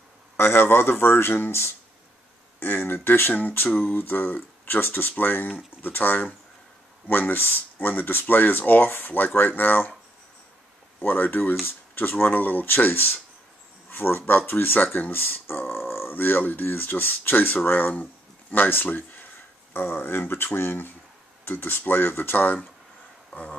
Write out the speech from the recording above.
I have other versions in addition to the just displaying the time. When the display is off, like right now, what I do is just run a little chase for about 3 seconds. The LEDs just chase around nicely in between the display of the time.